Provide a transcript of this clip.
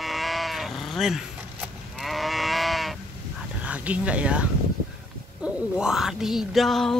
Keren. Ada lagi nggak ya? Wadidaw.